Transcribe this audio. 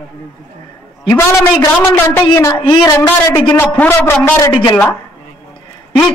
ఇవాళ మీ గ్రామంలో అంటే ఈ రంగారెడ్డి జిల్లా, పూర్వపు రంగారెడ్డి జిల్లా, ఈ